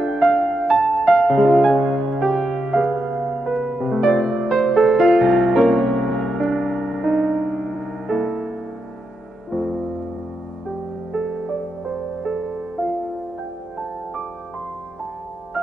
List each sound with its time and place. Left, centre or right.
0.0 s music: centre
2.6 s music: centre
5.9 s music: centre
7.1 s music: centre
7.3 s music: centre
9.5 s music: centre
12.2 s music: centre